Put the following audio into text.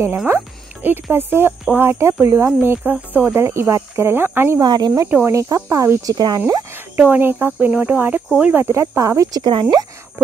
දෙනවා. ඊට පස්සේ ඔයාට පුළුවන් මේක සෝදලා ඉවත් කරලා අනිවාර්යයෙන්ම ටෝනර් එකක් පාවිච්චි කරන්න. ටෝනර් එකක් වෙනුවට ඔයාට කූල් වතුරත් පාවිච්චි කරන්න.